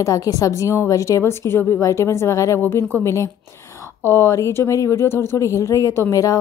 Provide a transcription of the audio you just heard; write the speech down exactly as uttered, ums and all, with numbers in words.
ताकि सब्जियों वेजिटेबल्स की जो भी विटामिन्स वगैरह वो भी इनको मिलें। और ये जो मेरी वीडियो थोड़ी थोड़ी हिल रही है तो मेरा।